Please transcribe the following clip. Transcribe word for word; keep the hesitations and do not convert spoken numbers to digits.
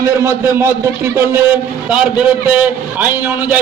এর মধ্যে মদ বিক্রি করলে তার বিরুদ্ধে আইন অনুযায়ী।